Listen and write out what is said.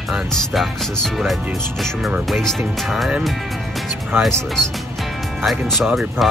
unstuck. So this is what I do. So just remember, wasting time is priceless. I can solve your